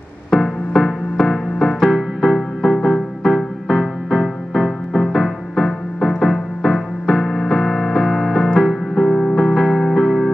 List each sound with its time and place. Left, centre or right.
0.3 s keyboard: centre
1.6 s music: centre